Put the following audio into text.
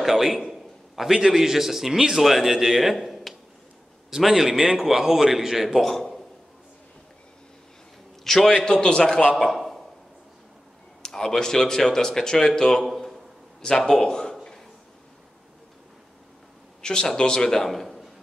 Čakali a videli, že sa s ním nič zlé nedeje, zmenili mienku a hovorili, že je Boh. Čo je toto za chlapa? Alebo ešte lepšia otázka, čo je to za Boh? Čo sa dozvedáme?